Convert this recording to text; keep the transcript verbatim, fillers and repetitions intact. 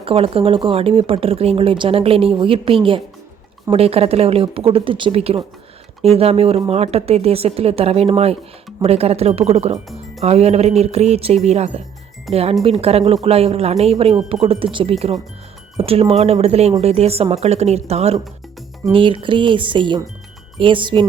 வழக்கங்களுக்கும் அடிமைப்பட்டிருக்கிற எங்களுடைய ஜனங்களை நீங்கள் உயிர்ப்பீங்க. உம்முடைய கரத்தில் அவர்களை ஒப்பு கொடுத்து ஜெபிக்கிறோம். நீர்தாமே ஒரு மாற்றத்தை தேசத்தில் தர வேணுமாய் உம்முடைய கரத்தில் ஒப்பு கொடுக்கிறோம். ஆவியானவரை நீர் கிரியை செய்வீராக. உம்முடைய அன்பின் கரங்களுக்குள்ளாய் அவர்கள் அனைவரையும் ஒப்பு கொடுத்து ஜெபிக்கிறோம். முற்றிலுமான விடுதலை எங்களுடைய தேச மக்களுக்கு நீர் தாரும். நீர் கிரியை செய்யும். இயேசுவின்.